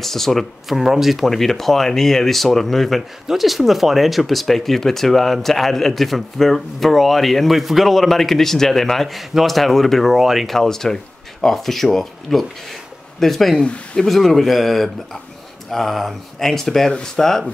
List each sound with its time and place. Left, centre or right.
0.0 s speech: centre
13.6 s speech: centre
14.0 s speech: centre